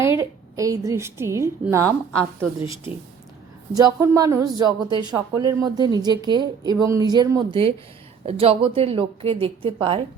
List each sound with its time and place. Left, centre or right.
0.0 s a woman's voice: centre